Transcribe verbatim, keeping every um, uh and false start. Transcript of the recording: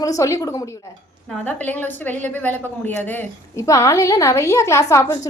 உங்களுக்கு சொல்லிக் கொடுக்க முடியல. நான் தான் பிள்ளைங்களை வச்சுட்டு வெளியில போய் வேலை பார்க்க முடியாது. இப்போ ஆன்லைனில் நிறைய கிளாஸ் ஆப்பர்ச்சுனிட்டி.